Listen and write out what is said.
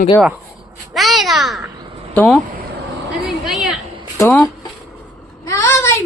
કેવા? તું? તું?